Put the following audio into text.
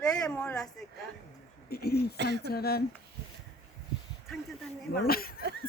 왜 몰랐을까? 상처란 상처난 내 마음.